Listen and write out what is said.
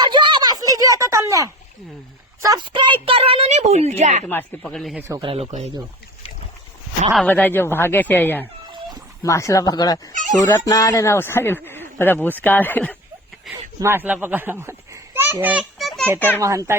જો આ માછલી જોઈએ તો તમને સબસ્ક્રાઇબ કરવાનું નહીં ભૂલજા. મોટી માછલી પકડેલી છે છોકરા લોકોએ. જો, હા, બધા જો ભાગે છે અહીંયા માછલા પકડવા. સુરતના અને નવસારી બધા ભૂસકા માછલા પકડવા માટે. એ ખેતરમાં હંતા.